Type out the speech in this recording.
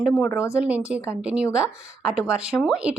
2-3 రోజుల నుంచి కంటిన్యూగా అటు వర్షము ఇటు.